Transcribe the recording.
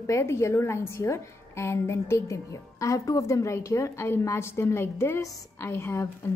Prepare the yellow lines here and then take them here. I have two of them right here. I'll match them like this. I have